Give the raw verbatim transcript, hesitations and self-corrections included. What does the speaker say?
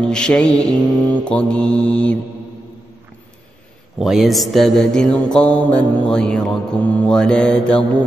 شيء قدير. ويستبدل قوما غيركم ولا تضروه.